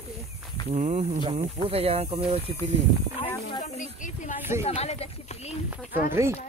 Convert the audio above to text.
Las pupusas ya han comido chipilín. Son riquísimas los tamales de chipilín. Son ricos.